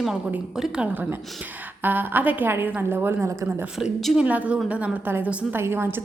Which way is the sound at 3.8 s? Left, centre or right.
Centre.